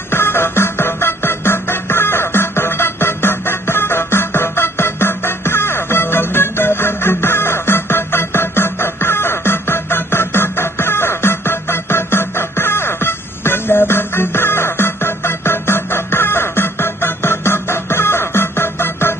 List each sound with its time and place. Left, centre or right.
0.1 s music: left